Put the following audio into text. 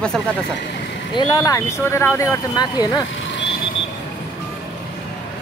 पसल कता छ? ए ल ल, हामी सोधेर आउँदै गर्छौँ माथि होइन।